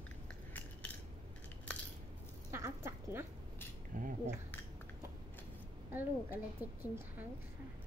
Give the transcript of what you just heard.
ตาจับนะ แล้วลูกอะไรจะกินค้างค่ะ